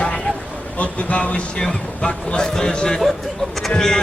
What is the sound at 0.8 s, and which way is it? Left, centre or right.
Speech, left.